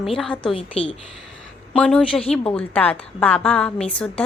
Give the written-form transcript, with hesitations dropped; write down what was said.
आम्ही राहतो इथे. मनोजही बोलतात, बाबा, मी सुद्धा.